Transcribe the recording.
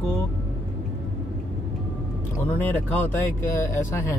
को उन्होंने रखा होता है एक ऐसा।